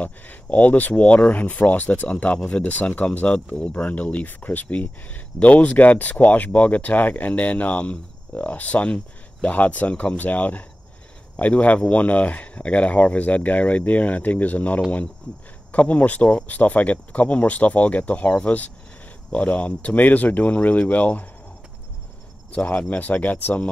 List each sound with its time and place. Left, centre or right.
0.0 s speech: left
22.5 s speech: left